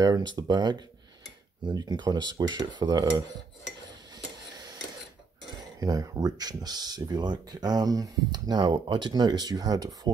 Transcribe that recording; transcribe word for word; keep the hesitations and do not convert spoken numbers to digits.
Air into the bag, and then you can kind of squish it for that, uh, you know, richness, if you like. Um, now, I did notice you had four.